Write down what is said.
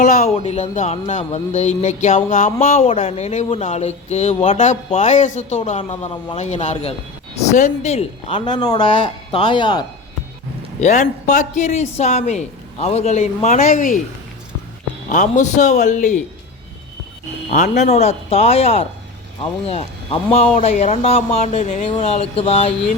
ஓடிலேருந்து அண்ணன் வந்து இன்னைக்கு அவங்க அம்மாவோட நினைவு நாளுக்கு வடை பாயசத்தோட அன்னதானம் வழங்கினார்கள். செந்தில் அண்ணனோட தாயார் என் பக்கிரிசாமி அவர்களின் மனைவி அமுசவல்லி அண்ணனோட தாயார் அவங்க அம்மாவோட 2ஆம் ஆண்டு நினைவு நாளுக்கு தான்.